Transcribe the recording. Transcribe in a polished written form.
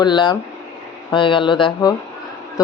করলাম, হয়ে গেল দেখো। তো।